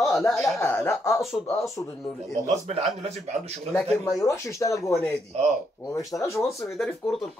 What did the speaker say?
لا لا لا، أقصد انه غصب عنه لازم يبقى عنده شغلانة تانية. لكن ما يروحش يشتغل جوه نادي وما يشتغلش منصب اداري في كره.